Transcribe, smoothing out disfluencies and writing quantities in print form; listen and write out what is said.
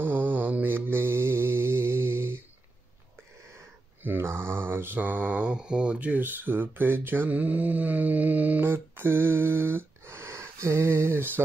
मिले। नाज़ां हो जिस पे जन्नत ऐसा।